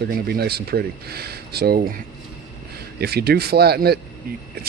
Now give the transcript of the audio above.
They're going to be nice and pretty. So if you do flatten it, it's